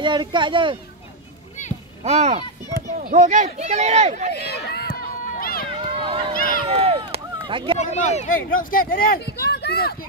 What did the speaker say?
Ya, dekat je. Ha. Go, okay. Sekali ni. Target. Eh, drop sikit, Daniel.